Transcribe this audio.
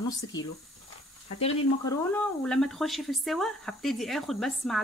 نص كيلو. هتغلي المكرونه، ولما تخش في السوا هبتدي اخد بس.